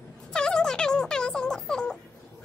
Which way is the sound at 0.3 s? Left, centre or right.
Centre.